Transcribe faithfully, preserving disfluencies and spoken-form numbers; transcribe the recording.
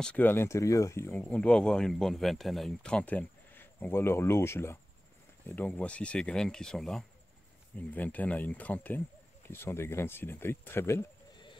Pense qu'à l'intérieur, on doit avoir une bonne vingtaine à une trentaine. On voit leur loge là. Et donc voici ces graines qui sont là, une vingtaine à une trentaine, qui sont des graines cylindriques, très belles.